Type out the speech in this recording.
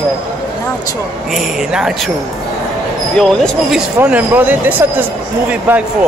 Nacho. Yeah, Nacho. Yo, this movie's running, bro. They set this movie back for